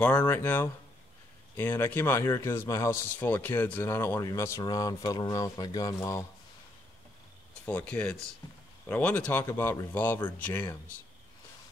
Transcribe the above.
Barn right now, and I came out here because my house is full of kids and I don't want to be messing around, fiddling around with my gun while it's full of kids. But I wanted to talk about revolver jams.